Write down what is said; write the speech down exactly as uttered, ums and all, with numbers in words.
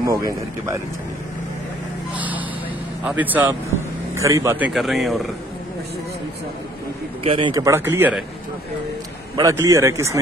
हो गए घर के बाहर। आबिद साहब खरी बातें कर रहे हैं और कह रहे हैं कि बड़ा क्लियर है, बड़ा क्लियर है किसने।